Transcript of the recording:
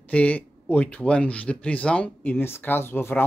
Até 8 anos de prisão e, nesse caso, haverá